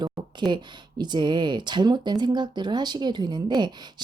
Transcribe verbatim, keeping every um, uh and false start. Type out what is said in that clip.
이렇게 이제 잘못된 생각들을 하시게 되는데.